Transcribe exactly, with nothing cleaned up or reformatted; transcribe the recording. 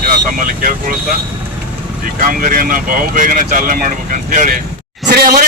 ತಮ್ಮಲ್ಲಿ ಕೇಳ್ಕೊಳ್ಳುತ್ತಾ, ಈ ಕಾಮಗಾರಿಯನ್ನ ಬಹುಬೇಗನೆ ಚಾಲನೆ ಮಾಡ್ಬೇಕಂತ ಹೇಳಿ. ಶ್ರೀ ಅಮರ.